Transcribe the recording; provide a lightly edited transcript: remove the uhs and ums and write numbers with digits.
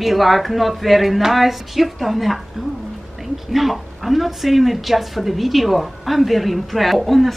Be like not very nice. You've done that. Oh, thank you. No, I'm not saying it just for the video. I'm very impressed. On a